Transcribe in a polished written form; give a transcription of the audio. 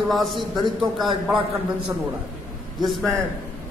आदिवासी दलितों का एक बड़ा कन्वेंशन हो रहा है, जिसमें।